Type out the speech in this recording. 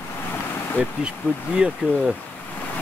Et puis je peux te dire que.